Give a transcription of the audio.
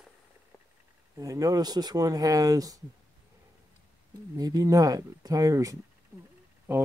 And I notice this one has, maybe not, tires all